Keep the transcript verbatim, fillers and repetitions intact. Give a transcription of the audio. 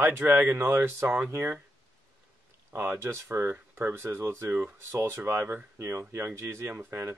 I drag another song here, uh, just for purposes, we'll do Soul Survivor, you know, Young Jeezy, I'm a fan of